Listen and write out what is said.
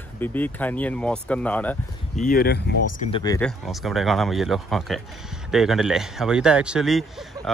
ബിബി Khaniyan mosque എന്നാണ് ഈ ഒരു മോസ്കിന്റെ പേര്. മോസ്ക് അവിടെ കാണാൻ വയ്യല്ലോ. ഓക്കെ, ഇതേ കണ്ടില്ലേ. അപ്പോൾ ഇത് ആക്ച്വലി